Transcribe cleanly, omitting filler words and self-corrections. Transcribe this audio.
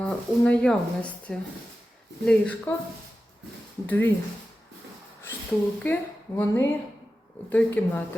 У наявності ліжко, дві штуки, вони у той кімнаті.